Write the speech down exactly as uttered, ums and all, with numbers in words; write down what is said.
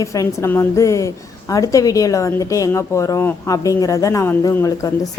Friends, நம்ம வந்து அடுத்த வீடியோவில் வந்துட்டு எங்கே போகிறோம் அப்படிங்கிறத நான் வந்து உங்களுக்கு வந்து.